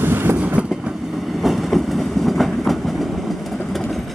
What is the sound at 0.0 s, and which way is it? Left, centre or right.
Train, right.